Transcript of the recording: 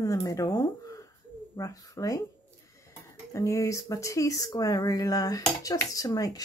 In the middle, roughly, and use my T-square ruler just to make